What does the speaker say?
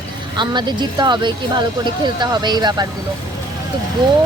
আমাদের জিততে হবে কি ভালো করে খেলতে হবে, এই ব্যাপারগুলো। তো গো।